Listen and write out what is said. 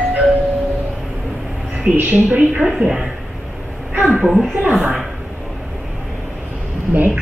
Stesen berikutnya, Kampung Selamat. Next.